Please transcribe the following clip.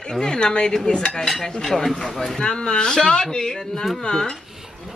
Inge nama ili kwisa kai kanshi. Nama. Shoni. Nama.